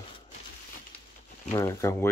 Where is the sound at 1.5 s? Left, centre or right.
Centre.